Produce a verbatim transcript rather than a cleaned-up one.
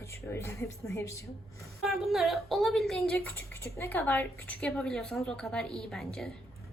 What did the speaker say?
Kaçırıyor, o yüzden hepsini ayıracağım. Sonra bunları olabildiğince küçük küçük, ne kadar küçük yapabiliyorsanız o kadar iyi bence.